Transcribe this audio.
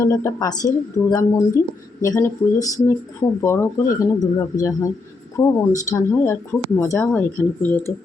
হলো একটা পাশের দুর্গা মন্দির, যেখানে পুজোর সময় খুব বড় করে এখানে দুর্গা পূজা হয়, খুব অনুষ্ঠান হয় আর খুব মজা হয় এখানে পুজোতে।